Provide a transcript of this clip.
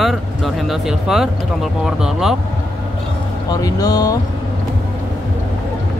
Door handle silver, ini tombol power door lock, power window.